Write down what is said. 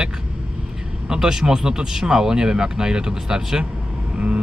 No dość mocno to trzymało, nie wiem jak na ile to wystarczy.